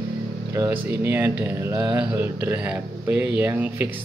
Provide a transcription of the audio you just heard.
Terus ini adalah holder HP yang fix.